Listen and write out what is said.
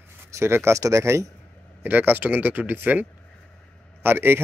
So এটার কাজটা দেখাই, এটার কাজটা কিন্তু একটু ডিফারেন্ট। আর এখানে।